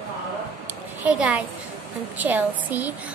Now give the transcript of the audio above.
Hey guys, I'm Chelsea.